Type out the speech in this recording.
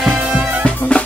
(no speech)